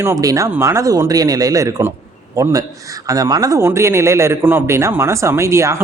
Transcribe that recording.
அப்படின்னா மனது ஒன்றிய நிலையில் இருக்கணும். ஒன்று, அந்த மனது ஒன்றிய நிலையில் இருக்கணும் அப்படின்னா மனசு அமைதியாக.